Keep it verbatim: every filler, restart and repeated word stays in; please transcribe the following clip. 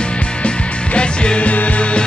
'Cause you.